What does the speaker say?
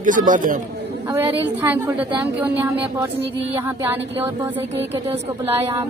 कैसे बात है आप? We are really thankful to them कि उन्होंने हमें अपॉर्चुनिटी दी यहाँ पे आने के लिए और बहुत सारे क्रिकेटर्स को बुलाया यहाँ।